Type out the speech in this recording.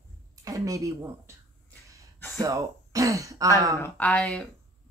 And maybe won't. So, I don't know. I